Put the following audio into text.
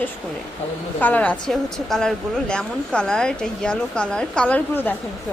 শেষ করে কালার আছে হচ্ছে কালারগুলো লেমন কালার, এটা ইয়েলো কালার, কালারগুলো দেখেন।